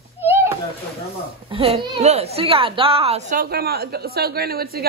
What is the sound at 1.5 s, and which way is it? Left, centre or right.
A woman's voice, centre.